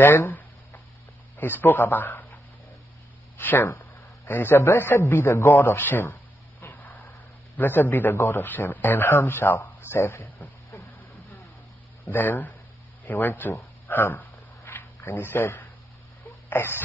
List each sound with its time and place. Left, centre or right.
0.0 s speech: left
1.6 s speech: left
3.3 s a man's voice: left
5.5 s speech: left
6.6 s vehicle: left
7.5 s speech: left
10.8 s vehicle: left
12.1 s a man's voice: left
14.6 s a sound: left
16.3 s a sound: left